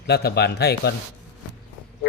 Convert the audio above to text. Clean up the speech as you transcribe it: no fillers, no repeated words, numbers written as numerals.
รัฐบาลไทยก่อน